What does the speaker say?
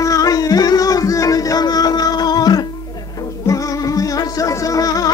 El o'zini. Yaşasın.